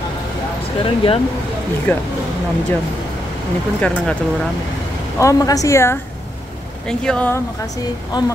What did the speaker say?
Sekarang jam 3, 6 jam. Ini pun karena nggak terlalu rame. Om, makasih ya. Thank you Om, makasih. Om.